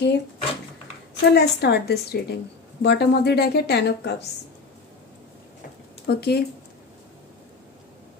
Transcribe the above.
Okay, so let's start this reading. Bottom of the deck है 10 of Cups. Okay.